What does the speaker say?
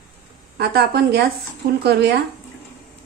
आता आपण गॅस फुल करूया.